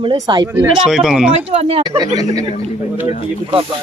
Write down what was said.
നമ്മൾ സായിപ്പ്. സോയിപ്പങ്കുന്ന്.